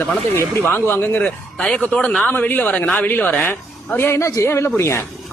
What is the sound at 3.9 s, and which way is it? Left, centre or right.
A man's voice, left.